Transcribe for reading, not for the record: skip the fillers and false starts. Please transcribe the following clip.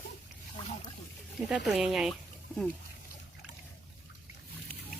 มีแต่ตัวใหญ่ๆ